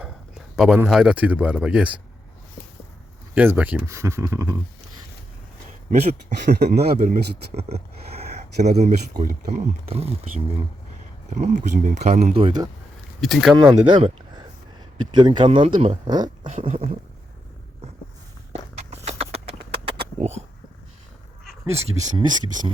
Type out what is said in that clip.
Babanın hayratıydı bu araba. Gez. Gez bakayım. Mesut. Ne haber Mesut? Sen adını Mesut koydum. Tamam mı? Tamam mı kuzum benim? Tamam mı kuzum benim? Karnın doydu. Bitin kanlandı değil mi? Bitlerin kanlandı mı? Ha? Oh. Mis gibisin, mis gibisin.